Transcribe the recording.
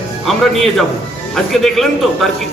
আমরা নিয়ে যাব। আজকে দেখলেন তো তার কি।